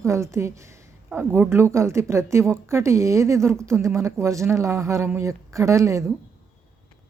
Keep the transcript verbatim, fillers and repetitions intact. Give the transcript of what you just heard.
కల్తీ, గుడ్లు కల్తీ, ప్రతి ఒక్కటి ఏది దొరుకుతుంది మనకు ఒరిజినల్ ఆహారము ఎక్కడా లేదు.